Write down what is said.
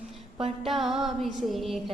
பட்டாபிஷேக.